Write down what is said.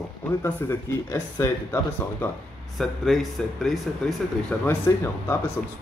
Onde tá 6 aqui é 7, tá, pessoal? Então, ó, 7, 3, 7, 3, 7, 3, 7, 3, tá? Não é 6 não, tá, pessoal?